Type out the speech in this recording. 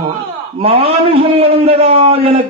மாமிசம் கலந்ததால் எனக்கு.